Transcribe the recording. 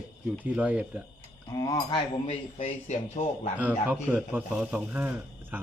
อยู่ที่ร้อยเอ็ดอ่ะ อ๋อค่ายผมไปเสี่ยงโชคหลังจาก เขาเกิดพศ25